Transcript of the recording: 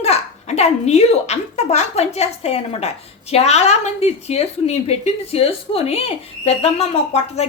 అంటే ఆ నీళ్ళు అంత బాగా పనిచేస్తాయి అన్నమాట. చాలామంది నేను పెట్టింది చేసుకొని పెద్దమ్మ మా పొట్ట.